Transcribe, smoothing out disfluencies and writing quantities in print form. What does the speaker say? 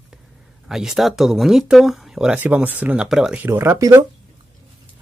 Ahí está, todo bonito. Ahora sí vamos a hacer una prueba de giro rápido.